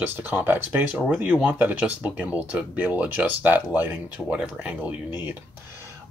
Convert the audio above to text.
Just a compact space, or whether you want that adjustable gimbal to be able to adjust that lighting to whatever angle you need.